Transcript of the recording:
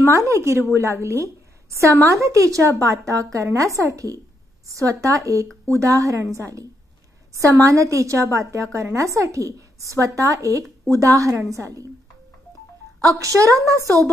प्रेमाने गिरवू लागली. समानतेच्या बाता करण्यासाठी स्वतः एक उदाहरण झाली. समानतेच्या बाता करण्यासाठी स्वतः एक उदाहरण झाली. अक्षरांना सोबत.